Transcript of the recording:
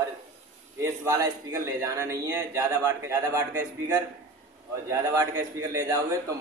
और बेस वाला स्पीकर ले जाना नहीं है, ज़्यादा वाट का स्पीकर, और ज़्यादा वाट का स्पीकर ले जाओगे तो।